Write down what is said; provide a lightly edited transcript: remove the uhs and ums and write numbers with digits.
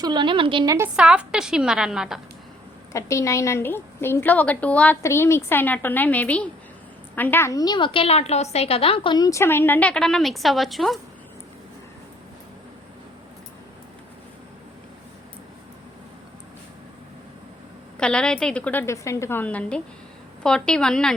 లోనే మనకి ఏంటంటే సాఫ్ట్ షిమ్మర్ అనమాట. 39 అండి. దీంట్లో ఒక 2 or 3 mix అయినట్టున్నాయి maybe. అంటే అన్నీ ఒకే లాట్లో వస్తాయి కదా, కొంచెం ఏంటంటే ఎక్కడన్నా మిక్స్ అవ్వచ్చు. కలర్ అయితే ఇది కూడా డిఫరెంట్గా ఉందండి. 41 అండి.